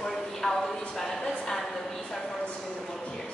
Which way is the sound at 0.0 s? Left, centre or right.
Centre.